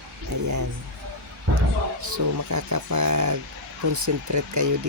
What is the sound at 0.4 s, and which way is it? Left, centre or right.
Speech, right.